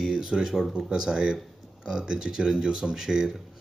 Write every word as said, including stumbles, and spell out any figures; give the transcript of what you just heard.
सुरेश वाडपूरकर साहेब, त्यांचे चिरंजीव समशेर.